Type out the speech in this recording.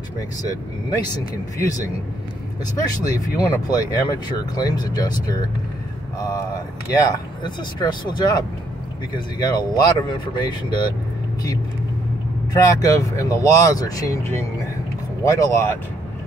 Which makes it nice and confusing, especially if you want to play amateur claims adjuster. Yeah, it's a stressful job because you got a lot of information to keep track of, and the laws are changing quite a lot.